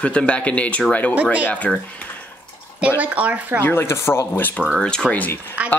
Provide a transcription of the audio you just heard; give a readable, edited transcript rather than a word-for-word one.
Put them back in nature right after. They're like our frog. You're like the frog whisperer. It's crazy.